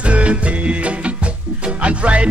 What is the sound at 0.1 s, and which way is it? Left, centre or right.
Music, right.